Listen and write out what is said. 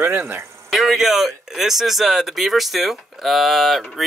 Right in there. Here we go. This is the beaver stew.